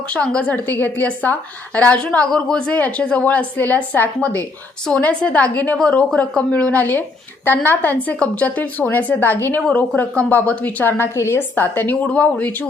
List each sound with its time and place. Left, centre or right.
0.1 s a woman's voice: centre